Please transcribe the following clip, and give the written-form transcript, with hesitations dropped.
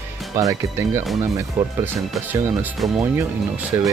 para que tenga una mejor presentación a nuestro moño y no se vea.